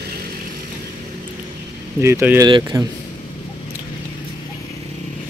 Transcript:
जी। तो ये देखें।